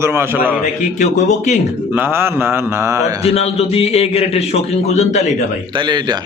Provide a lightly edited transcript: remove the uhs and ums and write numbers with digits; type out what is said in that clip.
মাশাআল্লাহ। এটা কি কেউ কইবো কিং? না না না। অরিজিনাল যদি এ গ্রেডের শোকিং খুঁজেন তাহলে এটা ভাই। তাইলে এটা।